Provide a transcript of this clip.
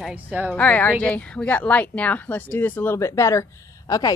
Okay, so all right, RJ, we got light now. Let's do this a little bit better. Okay,